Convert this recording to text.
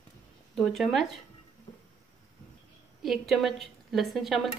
2 चम्मच, 1 चम्मच लहसुन शामिल।